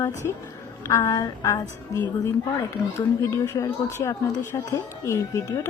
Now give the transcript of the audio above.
আছি। আর আজ দীর্ঘদিন পর একটা নতুন ভিডিও শেয়ার করছি আপনাদের সাথে। এই ভিডিওটা।